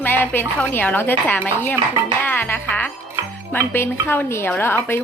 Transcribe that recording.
ไหมมันเป็นข้าวเหนียวน้องจ๊ะจ๋ามาเยี่ยมคุณย่านะคะ มันเป็นข้าวเหนียวแล้วเอาไป